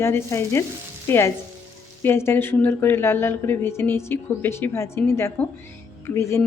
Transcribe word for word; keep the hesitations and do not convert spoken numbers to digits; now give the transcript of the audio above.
মাঝারি সাইজের পেঁয়াজ। পেঁয়াজটাকে সুন্দর করে লাল লাল করে ভেজে নিয়েছি, খুব বেশি ভাজিনি, দেখো ভেজে।